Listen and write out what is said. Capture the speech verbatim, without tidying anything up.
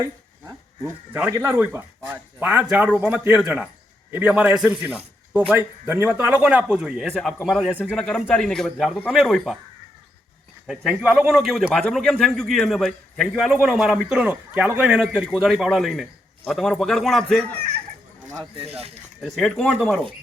ઝાડ કેટલા રોપ્યા? પાંચ ઝાડ રોપવામાં તેર જણા, એ બી અમારા એસએમસીના. તો ભાઈ, ધન્યવાદ તો આ લોકોને આપવો જોઈએ, એસ અમારા એસએમસીના કર્મચારીને કે ભાઈ, ઝાડ તો તમે રોપ્યા. Thank you આ લોકોનો કેવું છે? ભાજપનું કેમ thank you કહીએ અમે ભાઈ? Thank you આ લોકોનો, અમારા મિત્રોનો, કે આ લોકોએ મહેનત કરી કોદાળી પાવડા લઈને. હવે તમારો પગાર કોણ આપશે? એટલે શેઠ કોણ તમારો?